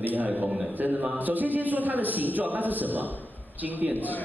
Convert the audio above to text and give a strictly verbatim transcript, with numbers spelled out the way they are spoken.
厉害的功能。真的吗？首先先说它的形状，它是什么？金电池。